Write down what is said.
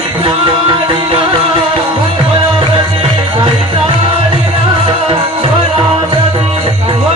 चालिना, मनाप्रती काही चालिना, मनाप्रती.